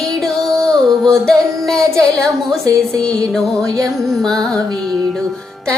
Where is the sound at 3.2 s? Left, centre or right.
Centre.